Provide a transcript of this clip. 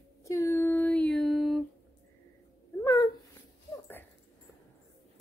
To you. Come on, look.